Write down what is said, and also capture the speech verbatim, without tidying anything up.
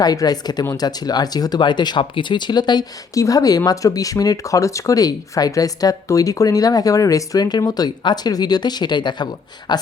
Fried rice খেতে মন চাচ্ছিল, আর যেহেতু বাড়িতে সব কিছুই ছিল তাই কিভাবে মাত্র বিশ মিনিট খরচ করেই ফ্রাইড রাইসটা তৈরি করে নিলাম একেবারে রেস্টুরেন্টের মতোই, আজকের ভিডিওতে সেটাই দেখাবো।